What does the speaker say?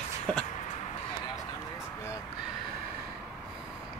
Yeah.